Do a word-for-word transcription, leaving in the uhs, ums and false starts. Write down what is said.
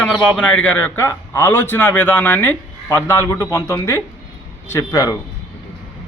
చంద్రబాబు నాయుడు గారి యొక్క ఆలోచన విధానాన్ని పద్నాలుగు టు పంతొమ్మిది చెప్పారు.